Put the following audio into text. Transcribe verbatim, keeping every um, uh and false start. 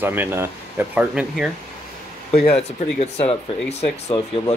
I'm in an apartment here. But yeah, it's a pretty good setup for ASICs, so if you're looking